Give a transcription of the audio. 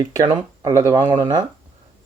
விற்கணும் அல்லது வாங்கணுன்னா.